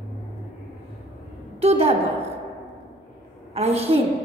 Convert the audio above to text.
Tout d'abord رايحين.